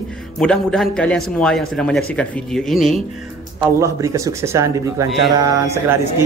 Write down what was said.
Mudah-mudahan kalian semua yang sedang menyaksikan video ini, Allah beri kesuksesan, diberi kelancaran, segala rezeki.